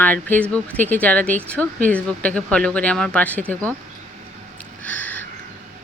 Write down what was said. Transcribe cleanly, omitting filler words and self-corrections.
আর Facebook থেকে যারা দেখছো, ফেসবুকটাকে ফলো করে আমার পাশে থেকো।